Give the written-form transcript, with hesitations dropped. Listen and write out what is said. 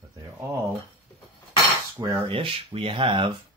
But they're all square-ish. We have